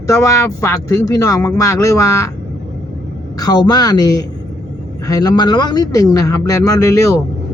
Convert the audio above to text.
แต่ว่าฝากถึงพี่น้องมากๆเลยว่า เข้ามานี่ ให้ระมัดระวังนิดหนึ่งนะครับ แล่นมาเร็วๆ